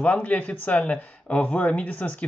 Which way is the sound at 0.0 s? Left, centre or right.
Left.